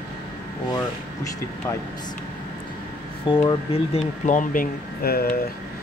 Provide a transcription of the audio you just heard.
or push fit pipes. For building plumbing.